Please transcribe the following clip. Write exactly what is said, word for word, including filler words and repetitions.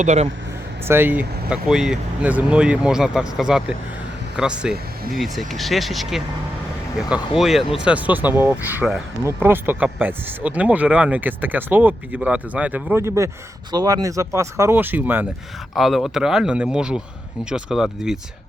Володарем цієї такої неземної, можна так сказати, краси. Дивіться, які шишечки, яка хвоя. Ну, це сосна вообще. Ну просто капець. От не можу реально якесь таке слово підібрати. Знаєте, вроді би словарний запас хороший в мене, але от реально не можу нічого сказати. Дивіться.